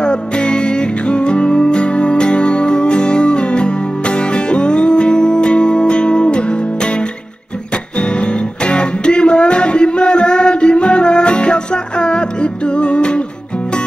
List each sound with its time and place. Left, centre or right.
0.0 s music: left
8.0 s music: left